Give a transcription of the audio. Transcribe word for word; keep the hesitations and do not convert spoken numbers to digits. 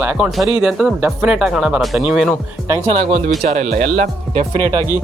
Account ಸರಿ ಇದೆ ಅಂತಂದ್ರೆ ಡೆಫಿನೆಟ್ ಆಗಿ ಹಣ ಬರುತ್ತೆ. ನೀವೇನು ಟೆನ್ಷನ್ ಆಗುವ ಒಂದು ವಿಚಾರ ಇಲ್ಲ, ಎಲ್ಲ ಡೆಫಿನೆಟ್ ಆಗಿ.